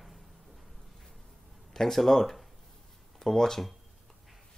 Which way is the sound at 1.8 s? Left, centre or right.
Centre.